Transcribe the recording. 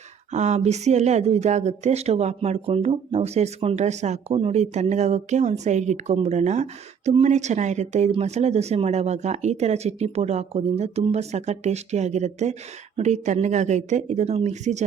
ಆ ಬಿಸಿಯಲ್ಲೇ ಅದು ಇದಾಗುತ್ತೆ. ಸ್ಟವ್ ಆಫ್ ಮಾಡಿಕೊಂಡು ನಾವು ಸೇರಿಸ್ಕೊಂಡ್ರೆ ಸಾಕು. ನೋಡಿ, ತಣ್ಣಗಾಗೋಕ್ಕೆ ಒಂದು ಸೈಡ್ಗೆ ಇಟ್ಕೊಂಬಿಡೋಣ. ತುಂಬಾ ಚೆನ್ನಾಗಿರುತ್ತೆ ಇದು. ಮಸಾಲೆ ದೋಸೆ ಮಾಡೋವಾಗ ಈ ಥರ ಚಟ್ನಿ ಪೌಡ್ರ್ ಹಾಕೋದ್ರಿಂದ ತುಂಬ ಸಖತ್ ಟೇಸ್ಟಿಯಾಗಿರುತ್ತೆ. ನೋಡಿ, ತಣ್ಣಗಾಗೈತೆ. ಇದನ್ನು ಮಿಕ್ಸಿ.